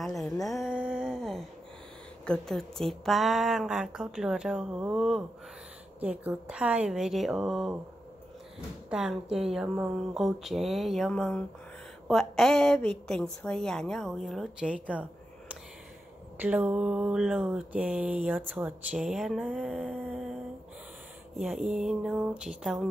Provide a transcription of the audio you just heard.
Lawm na. Kuv tus txiv pab nqa khaub dluag rau huv, ces kuv thaij video taag ces yuav moog nqus tsev, yuav moog ua everything txhua yam nyob huv yus lub tsev kom dlu lug ces yuav txhuam tsev na. Yog ib hnub tsis tau.